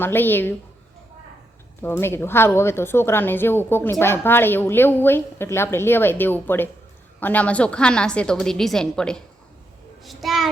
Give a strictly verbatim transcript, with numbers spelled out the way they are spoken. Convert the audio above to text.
લઈ આવ્યું. તો મેં કીધું સારું, હવે તો છોકરાને જેવું કોકની પાસે ભાળે એવું લેવું હોય એટલે આપણે લેવાય દેવું પડે. અને આમાં જો ખાના છે તો બધી ડિઝાઇન પડે. સ્ટાર.